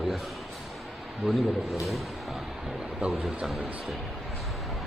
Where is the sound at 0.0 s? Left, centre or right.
Centre.